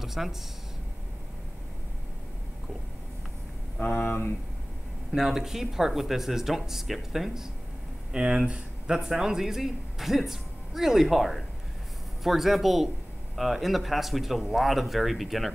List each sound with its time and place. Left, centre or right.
0.0 s speech: centre
3.8 s speech: left
5.1 s speech: centre